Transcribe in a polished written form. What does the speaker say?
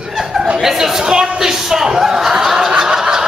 It's a Scottish song.